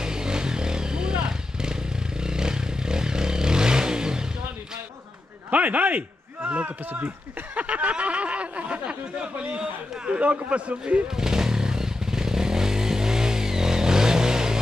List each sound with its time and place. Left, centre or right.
0.0 s motorcycle: centre
5.5 s a man's voice: right
7.5 s speech: right
11.1 s motorcycle: centre